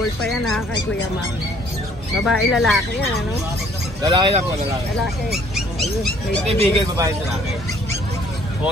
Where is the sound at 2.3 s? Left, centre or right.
Centre.